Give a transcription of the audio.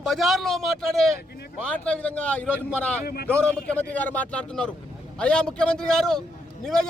బజార్లో మాట్లాడే విధంగా ఈరోజు మన గౌరవ ముఖ్యమంత్రి గారు మాట్లాడుతున్నారు. అయ్యా ముఖ్యమంత్రి గారు, నువ్వే.